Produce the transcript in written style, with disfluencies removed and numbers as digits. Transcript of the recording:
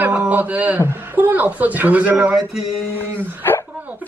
봤거든. 코로나 없어지고. 부부젤라 화이팅! 코로나.